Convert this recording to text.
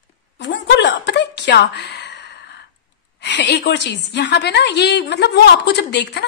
वो उनको पता है क्या, एक और चीज यहाँ पे ना, ये मतलब वो आपको जब देखते हैं ना।